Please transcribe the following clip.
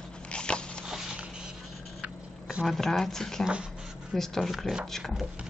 Квадратики. Здесь тоже клеточка.